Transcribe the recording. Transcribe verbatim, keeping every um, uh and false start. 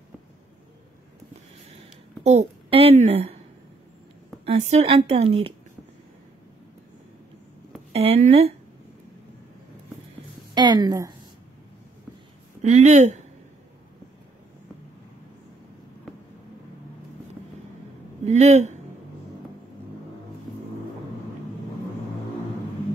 O, N, un seul internile. N, N, le, le.